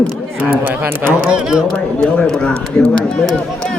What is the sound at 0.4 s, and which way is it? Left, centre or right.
Speech, right.